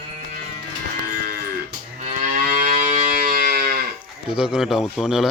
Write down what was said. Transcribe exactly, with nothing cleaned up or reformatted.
ഇതൊക്കെ കേട്ടോ മുത്തുമണികളെ.